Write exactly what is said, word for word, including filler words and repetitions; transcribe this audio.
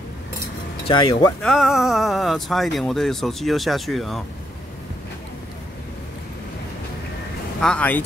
加油换啊！差一点我的手机又下去了哦。啊，阿姨。